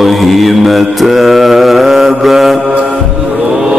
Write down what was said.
متابا.